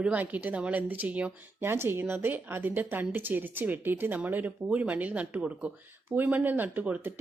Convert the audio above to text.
ഒഴിവാക്കിയിട്ട് നമ്മൾ എന്ത് ചെയ്യും? ഞാൻ ചെയ്യുന്നത് അതിന്റെ തണ്ട് ചെരിച്ച് വെട്ടിയിട്ട് നമ്മളൊരു പൂഴിമണ്ണിൽ നട്ടു കൊടുക്കും. പൂഴിമണ്ണിൽ നട്ടു കൊടുത്തിട്ട്.